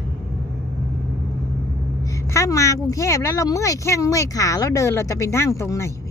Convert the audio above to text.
ถ้ามากรุงเทพแล้วเราเมื่อยแข้งเมื่อยขาแล้วเดินเราจะไปนั่งตรงไหน?